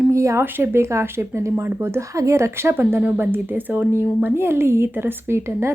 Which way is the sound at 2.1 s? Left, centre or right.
Right.